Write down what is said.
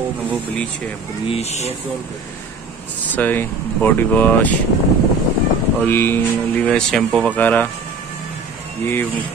वो ब्लीच है, ब्लीच सही, बॉडी वॉश और लीवर शैम्पू वगैरह। ये।